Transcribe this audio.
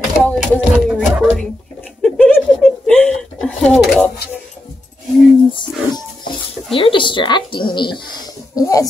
I probably wasn't even recording. Oh well. You're distracting me. Yes.